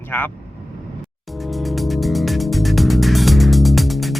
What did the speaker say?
ครับ